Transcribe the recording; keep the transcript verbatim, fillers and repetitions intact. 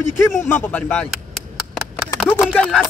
Kujikimu mambo mbalimbali. Ndugu mgeni rasmi.